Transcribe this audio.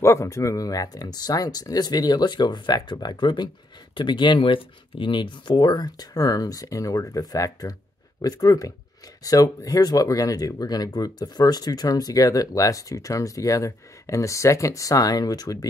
Welcome to MooMoo Math and Science. In this video, let's go over factor by grouping. To begin with, you need four terms in order to factor with grouping. So here's what we're going to do. We're going to group the first two terms together, last two terms together, and the second sign, which would be